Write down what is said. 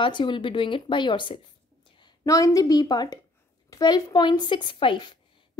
Parts you will be doing it by yourself. Now in the B part, 12.65.